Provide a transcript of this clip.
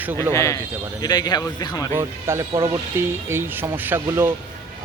ভালো দিতে পারেন। এটাই গ্যাপ হচ্ছে আমার। তাহলে পরবর্তী এই সমস্যাগুলো।